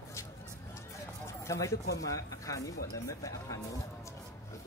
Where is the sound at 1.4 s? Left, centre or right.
Left.